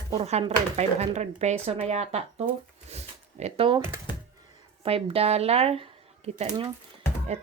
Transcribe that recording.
400, 500 peso na yata to. Ito, $5. Kita nyo?